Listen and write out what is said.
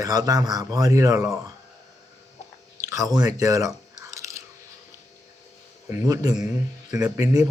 แต่เขาตามหาพ่อที่หล่อๆเขาคงจะเจอหรอก ผมพูดถึงศิลปินที่